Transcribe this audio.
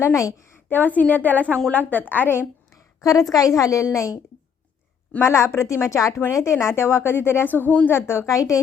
नाही. तेव्हा सिनियर त्याला सांगू लागतात, अरे खरंच काही झालेलं नाही, मला प्रतिमाची आठवण येते ना तेव्हा कधीतरी असं होऊन जातं, काही.